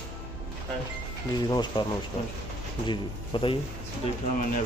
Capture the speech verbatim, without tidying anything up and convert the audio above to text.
जी जी नमस्कार नमस्कार। जी जी बताइए। देखा मैंने।